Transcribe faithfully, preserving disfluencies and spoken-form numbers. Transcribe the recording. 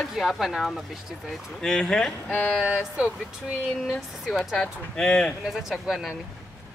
Argue hapa na hawa mabeshti zetu. Ehe. Uh, so between sisi watatu Eh. unaweza chagua nani?